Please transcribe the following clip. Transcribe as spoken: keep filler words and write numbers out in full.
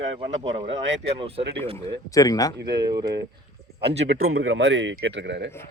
பண்ண போறவர் ஆயிரத்தி இரநூறு சதுரடி வந்து. சரிங்கண்ணா. இது ஒரு அஞ்சு பெட்ரூம் இருக்கிற மாதிரி கேட்டிருக்கிறாரு.